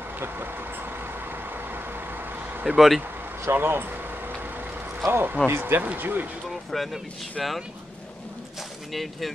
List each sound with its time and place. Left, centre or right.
2.6 s speech: centre
3.5 s speech: right
5.0 s speech: right
5.8 s speech: right
6.5 s speech: centre
8.9 s speech: centre